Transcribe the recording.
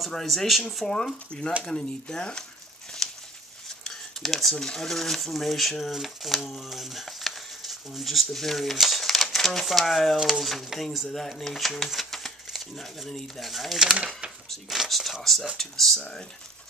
Authorization form, you're not going to need that. You got some other information on just the various profiles and things of that nature. You're not going to need that either, so you can just toss that to the side.